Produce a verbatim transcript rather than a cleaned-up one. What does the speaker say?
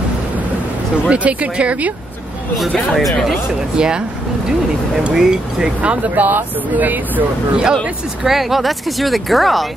So They take good care of you? We're the flame ridiculous. Yeah. We don't do anything. And we take. I'm the boss, so we Louise. Oh, this is Greg. Well, that's because you're the girl.